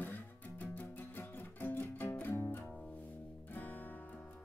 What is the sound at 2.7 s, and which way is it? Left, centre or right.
Music, centre.